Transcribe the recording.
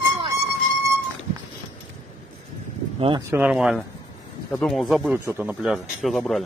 А, все нормально. Я думал, забыл что-то на пляже. Все забрали.